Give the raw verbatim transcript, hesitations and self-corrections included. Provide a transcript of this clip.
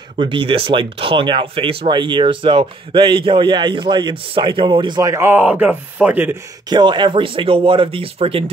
Would be this like tongue out face right here. So there you go. Yeah, he's like in psycho mode. He's like, oh, I'm gonna fucking kill every single one of these freaking.